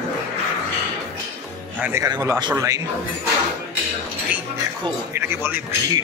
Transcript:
আর এখানে হলো আসল লাইন। এই দেখো, এটাকে বলে ভিড়।